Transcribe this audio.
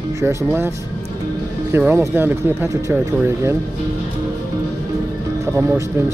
Share some laughs. Okay, we're almost down to Cleopatra territory again. A couple more spins.